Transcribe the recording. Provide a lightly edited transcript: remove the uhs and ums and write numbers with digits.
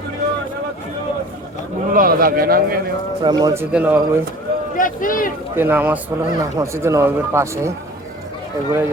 মসজিদে নববীতে নামাজ পড়লাম, মসজিদে নববীর পাশে এগুলো।